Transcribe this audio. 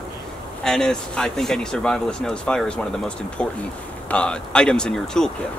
And as I think any survivalist knows, fire is one of the most important items in your toolkit.